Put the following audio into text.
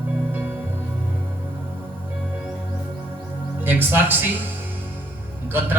એક સાક્ષી ગત.